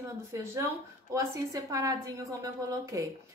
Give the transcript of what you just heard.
Do feijão ou assim separadinho como eu coloquei.